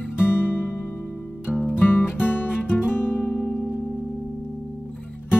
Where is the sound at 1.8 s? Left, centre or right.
Left.